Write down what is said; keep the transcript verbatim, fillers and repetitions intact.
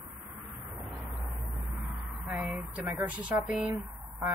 I did my grocery shopping.